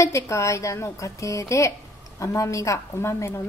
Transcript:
めていく間の過程で甘みがお豆の。